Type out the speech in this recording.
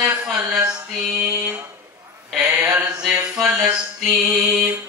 फ़लस्तीन, ए अर्ज़ फ़लस्तीन।